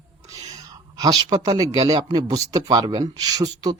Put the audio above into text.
হাসপাতালে গেলে আপনি বুঝতে পারবেন সুস্থ।